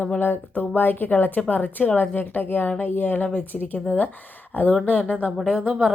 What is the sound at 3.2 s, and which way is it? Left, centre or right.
Speech, left.